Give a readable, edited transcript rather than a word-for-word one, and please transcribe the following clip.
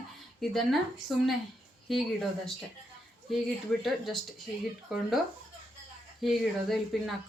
ಇದನ್ನು ಸುಮ್ಮನೆ ಹೀಗಿಡೋದಷ್ಟೆ. ಹೀಗಿಟ್ಬಿಟ್ಟು ಜಸ್ಟ್ ಹೀಗಿಟ್ಕೊಂಡು ಹೀಗಿಡೋದು. ಇಲ್ಲಿ ಪಿನ್.